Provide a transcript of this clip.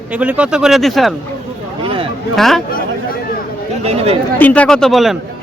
এগুলি কত করে দিচ্ছেন? হ্যাঁ, তিনটা কত বলেন?